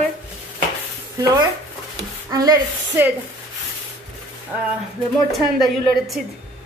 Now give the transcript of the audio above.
Flour and let it sit. The more time that you let it sit,